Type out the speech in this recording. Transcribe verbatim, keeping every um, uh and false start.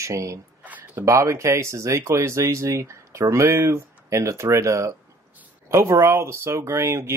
Machine. The bobbin case is equally as easy to remove and to thread up. Overall, the SewGreen